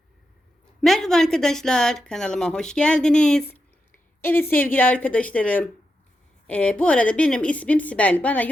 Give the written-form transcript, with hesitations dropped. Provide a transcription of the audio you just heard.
Merhaba arkadaşlar, kanalıma hoş geldiniz. Evet sevgili arkadaşlarım, bu arada benim ismim Sibel. Bana